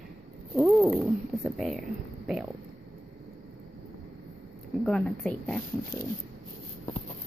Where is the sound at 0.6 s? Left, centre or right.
Centre.